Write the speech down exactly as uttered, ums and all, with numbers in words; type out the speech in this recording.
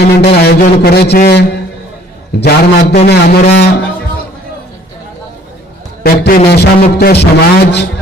টুর্নামেন্টের আয়োজন করেছে, যার মাধ্যমে আমরা একটি নেশামুক্ত সমাজ।